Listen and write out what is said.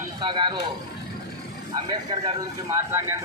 గారు అంబేద్కర్ గారి గురించి మాట్లాడినందుకు.